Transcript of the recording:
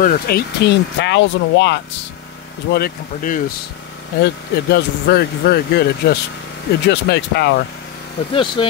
It's 18,000 watts is what it can produce. And it does very, very good. It just makes power. But this thing